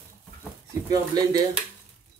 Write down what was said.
Super blender.